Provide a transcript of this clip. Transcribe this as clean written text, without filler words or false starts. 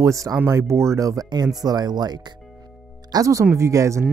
Lowest on my board of ants that I like. As with some of you guys